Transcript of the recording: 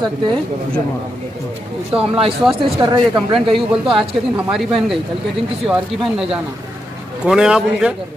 सकते हैं। तो हम इस वास्ते कर रहे हैं ये कंप्लेंट गई बोल तो आज के दिन हमारी बहन गई, कल के दिन किसी और की बहन नहीं जाना। कौन है आप उनके?